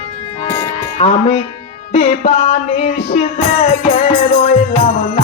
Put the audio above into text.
আমি দিবানিশ জেগে রইলাম।